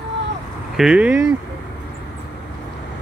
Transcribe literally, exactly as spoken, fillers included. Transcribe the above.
¿Qué?